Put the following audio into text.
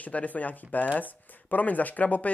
Ještě tady jsou nějaký PS. Promiň za škrabopis.